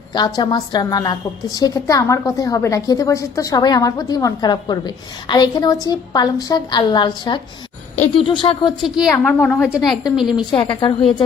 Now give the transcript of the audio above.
কাঁচা মাছ রান্না না করতে, সেক্ষেত্রে আমার কথাই হবে না, খেতে বসে তো সবাই আমার প্রতি মন খারাপ করবে। আর এখানে হচ্ছে পালং শাক আর লাল শাক, এই দুটো শাক হচ্ছে কি আমার মনে হয় যেন একদম মিলেমিশে একাকার হয়ে যায়।